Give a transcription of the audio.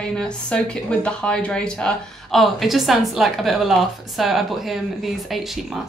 Soak it with the hydrator. Oh, it just sounds like a bit of a laugh. So I bought him these 8 sheet masks.